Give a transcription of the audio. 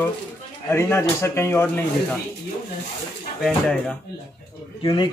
Arena जैसा कहीं और नहीं देखा। पैंट आएगा यूनिक।